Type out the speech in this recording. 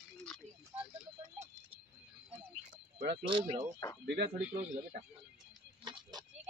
थोड़ा क्लोज रहो दिव्या, थोड़ी क्लोज रहो बेटा।